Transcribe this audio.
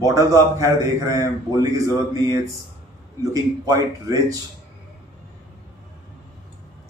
Bottle तो आप खैर देख रहे हैं, बोलने की जरूरत नहीं है, it's looking quite rich.